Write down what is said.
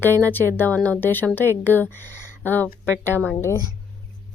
అయినా చేద్దాం అన్న ఉద్దేశంతో ఎగ్ పెట్టామండి.